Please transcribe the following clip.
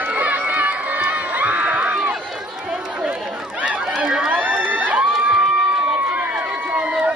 Congratulations, Kinsley. And now for your judges, let's get another drum roll.